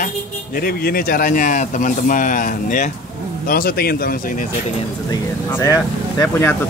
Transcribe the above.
Jadi begini caranya teman-teman ya. Tolong syutingin, tolong syutingin, syutingin, syutingin. Saya punya.